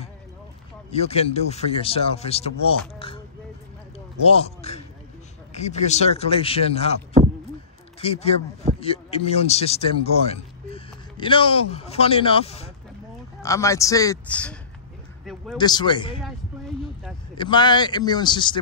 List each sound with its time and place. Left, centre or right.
0.9 s speech: centre
4.3 s speech: centre
8.0 s speech: centre
17.4 s speech: centre